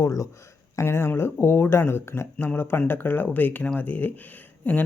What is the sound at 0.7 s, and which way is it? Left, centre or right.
Speech, left.